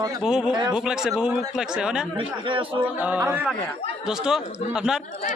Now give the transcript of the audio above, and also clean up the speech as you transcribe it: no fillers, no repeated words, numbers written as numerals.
বহু ভোক লাগছে, বহু ভোক লাগছে, হয় না? দোস্ত, আপনার?